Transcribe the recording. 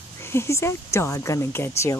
Is that dog gonna get you?